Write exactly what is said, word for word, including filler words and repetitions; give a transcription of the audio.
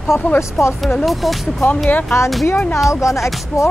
Popular spot for the locals to come here, and we are now gonna explore.